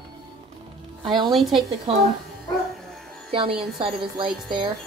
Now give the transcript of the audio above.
I only take the comb down the inside of his legs there.